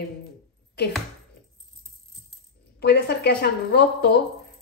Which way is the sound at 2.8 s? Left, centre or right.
Left.